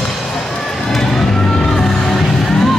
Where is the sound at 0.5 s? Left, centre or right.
Centre.